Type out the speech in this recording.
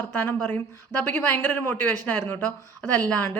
വർത്താനം പറയും. അത് അപ്പയ്ക്ക് ഭയങ്കര ഒരു മോട്ടിവേഷൻ ആയിരുന്നു കേട്ടോ. അതല്ലാണ്ട്.